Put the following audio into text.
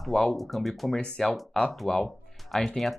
Atual, o câmbio comercial atual. A gente tem a